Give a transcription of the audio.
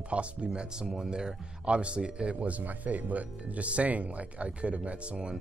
Possibly met someone there. Obviously, it wasn't my fate, but just saying, like, I could have met someone.